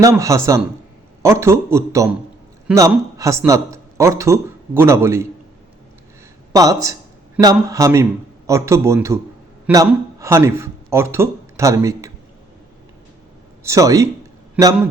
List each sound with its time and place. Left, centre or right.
0.0 s speech: centre
6.5 s speech: centre
13.7 s a man's voice: centre